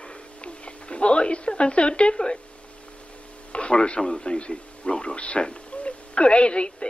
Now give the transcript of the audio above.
His voice sounds so different. What are some of the things he wrote or said? Crazy things.